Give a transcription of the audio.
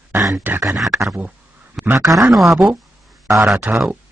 እንደገና ቀርቦ መከራ ነው አቦ፣ ኧረ ተው።